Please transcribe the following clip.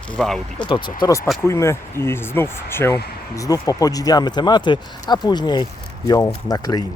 w Audi. No to co, to rozpakujmy i znów popodziwiamy tematy, a później ją nakleimy.